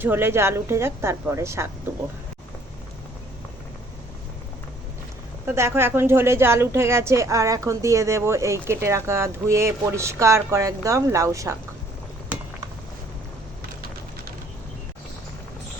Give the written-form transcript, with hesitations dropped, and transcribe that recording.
ঝোলে জাল উঠে যাক, তারপরে শাক দেবো। তো দেখো এখন ঝোলে জাল উঠে গেছে, আর এখন দিয়ে দেব এই কেটে রাখা ধুয়ে পরিষ্কার করে একদম লাউ শাক।